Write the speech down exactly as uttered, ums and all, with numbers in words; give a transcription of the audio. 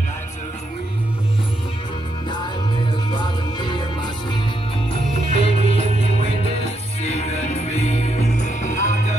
Nights of the week, nightmares robbing me of my sleep. Baby, if you ain't deceiving me, how